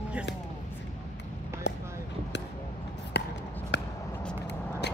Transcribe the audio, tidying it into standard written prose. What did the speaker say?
Yes. 5-5.